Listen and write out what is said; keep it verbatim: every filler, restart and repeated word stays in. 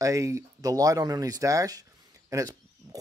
a the light on on his dash, and it's